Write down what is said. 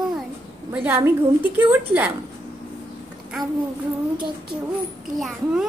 বলে আমি ঘুম থেকে উঠলাম। আমি ঘুম থেকে উঠলাম।